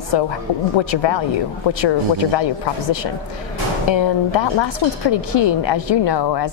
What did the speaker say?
Also, what's your value? What's your value proposition? And that last one's pretty key, as you know, as